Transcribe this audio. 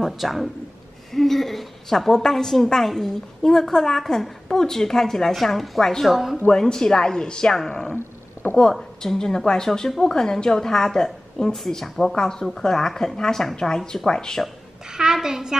或章鱼。小波半信半疑，因为克拉肯不止看起来像怪兽，闻起来也像哦。不过，真正的怪兽是不可能救他的，因此小波告诉克拉肯，他想抓一只怪兽。他等一下。